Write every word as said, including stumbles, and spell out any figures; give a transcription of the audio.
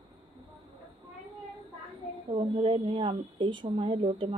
তো বন্ধুরা, এমনি এই সময়ে লোটে।